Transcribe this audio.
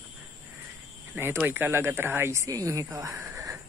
नहीं तो ऐका लगत रहा ऐसे ही का।